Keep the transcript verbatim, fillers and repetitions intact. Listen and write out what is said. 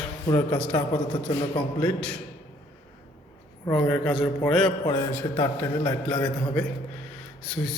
পুরো কাজটা আপাততের জন্য কমপ্লিট। রঙের কাজের পরে পরে এসে তার টেনে লাইট লাগাতে হবে, সুইচ।